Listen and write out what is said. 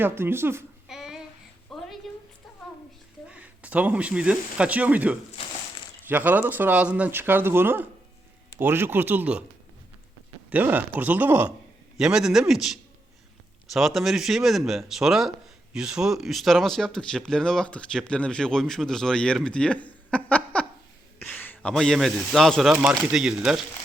Yaptın Yusuf? Orucumu tutamamıştım. Tutamamış mıydın? Kaçıyor muydu? Yakaladık, sonra ağzından çıkardık onu. Orucu kurtuldu. Değil mi? Kurtuldu mu? Yemedin değil mi hiç? Sabahtan beri hiçbir şey yemedin mi? Sonra Yusuf'u üst araması yaptık. Ceplerine baktık. Ceplerine bir şey koymuş mudur sonra yer mi diye. Ama yemedi. Daha sonra markete girdiler.